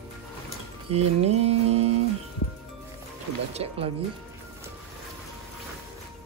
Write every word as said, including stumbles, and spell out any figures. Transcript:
Ini coba cek lagi.